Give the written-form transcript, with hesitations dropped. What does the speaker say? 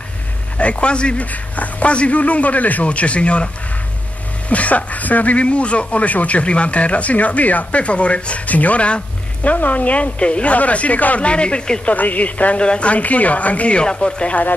È quasi, quasi più lungo delle ciocce, signora. Sa, se arrivi muso o le ciocce prima in terra. Signora, via, per favore. Signora? No, no, niente. Io la Allora, si faccio parlare perché sto registrando la telefonata, Anch'io. La porto ai